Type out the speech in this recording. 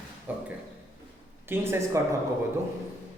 Okay, king size ಕಾಟ್ ಹಾಕ್ಕೋಬೋದು.